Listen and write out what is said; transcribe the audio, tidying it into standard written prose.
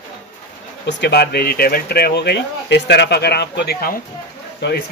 उसके बाद vegetable tray हो गई। इस तरफ अगर आपको दिखाऊं तो इस।